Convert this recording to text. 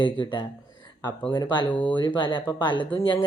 കേട്ടാ. അപ്പോൾ ഇങ്ങനെ പലരും അപ്പോൾ പലതും ഞാൻ.